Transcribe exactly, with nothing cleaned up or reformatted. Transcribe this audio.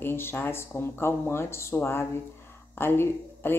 Em chás como calmante, suave, ali,